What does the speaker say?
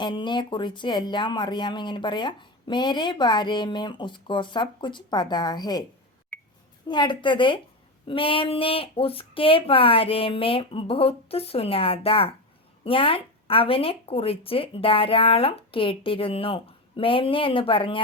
എന്നെക്കുറിച്ച് എല്ലാം അറിയാം. എങ്ങനെ പറയാം? മേരെ ബാരേ മേം ഉസ്കോ സബ് കുച്ച് പതാ ഹെ. ഇനി അടുത്തത് മേംനെ ഉസ്കെ ബാരേ മേ ബഹുത്ത് സുനാദ. ഞാൻ അവനെക്കുറിച്ച് ധാരാളം കേട്ടിരുന്നു. മേംനെ എന്ന് പറഞ്ഞാൽ